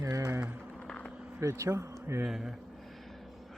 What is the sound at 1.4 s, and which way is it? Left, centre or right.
Speech, right.